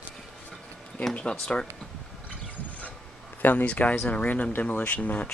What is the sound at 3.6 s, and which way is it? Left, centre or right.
Speech, left.